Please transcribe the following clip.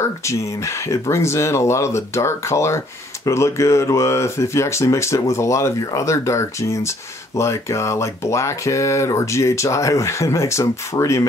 Jean. It brings in a lot of the dark color. It would look good with, if you actually mixed it with a lot of your other dark jeans, like Blackhead or GHI, it makes some pretty